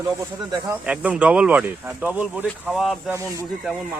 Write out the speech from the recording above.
অবস্থাতে দেখা। একদম ডবল বডির। হ্যাঁ, ডবল বডি, খাওয়ার যেমন রুচি তেমন।